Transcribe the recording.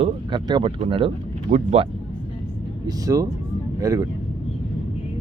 కరెక్ట్గా పట్టుకున్నాడు. Good boy Issu, very good.